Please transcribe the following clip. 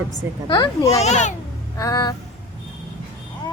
స్టెప్సే కదా. నేను.